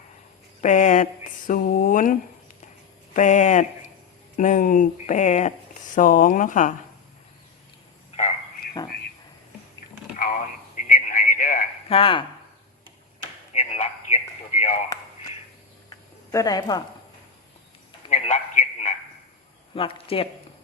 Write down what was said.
808 182เนาะค่ะ ครับ ค่ะ เอาเน้นให้เด้อ ค่ะ เน้นหลักเกียรตัวเดียว ตัวใดพ่อ เน้นหลักเกียรนะ หลักเจ็ด